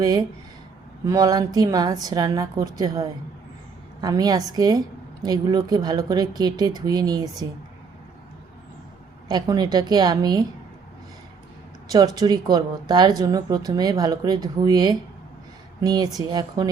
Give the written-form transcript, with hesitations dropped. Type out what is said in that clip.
মলান্তি মাছ রান্না করতে হয়। আমি আজকে এগুলোকে ভালো করে কেটে ধুয়ে নিয়েছি। এখন এটাকে আমি চচ্চড়ি করব, তার জন্য প্রথমে ভালো করে ধুয়ে নিয়েছি। এখন।